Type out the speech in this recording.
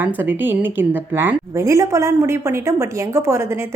சொல்லிட்டு இன்னைக்கு இந்த பிளான். வெளியில் போகலான்னு முடிவு பண்ணிட்டோம். பட் எங்கே போகிறதுனே.